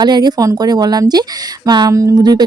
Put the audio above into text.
আর কি ফোন করে বললাম যে দুই।